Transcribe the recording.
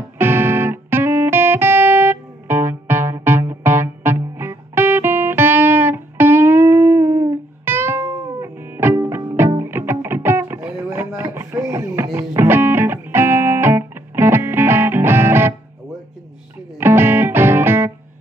Anyway, my train is I work in the city.